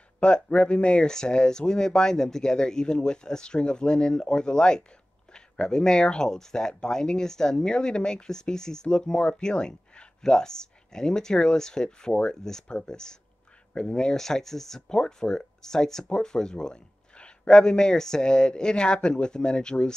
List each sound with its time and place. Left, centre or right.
0.2 s speech: left